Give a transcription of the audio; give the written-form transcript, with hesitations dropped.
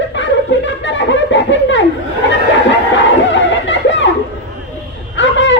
তার উচিত আপনারা এখনো দেখেন নাই। এটা দেখেন না। আমার।